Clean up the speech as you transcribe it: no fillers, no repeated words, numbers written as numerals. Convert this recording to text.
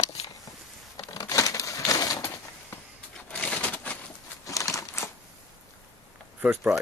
First prize.